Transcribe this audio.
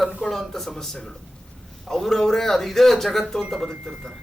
ಅನ್ಕೊಳ್ಳುವಂಥ ಸಮಸ್ಯೆಗಳು, ಅವರವರೇ ಅದು ಇದೇ ಜಗತ್ತು ಅಂತ ಬದುಕ್ತಿರ್ತಾರೆ.